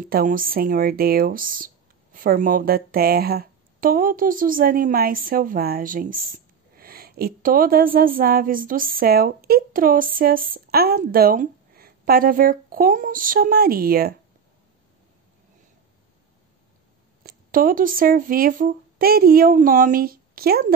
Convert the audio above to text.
Então o Senhor Deus formou da terra todos os animais selvagens e todas as aves do céu e trouxe-as a Adão para ver como os chamaria. Todo ser vivo teria o nome que Adão.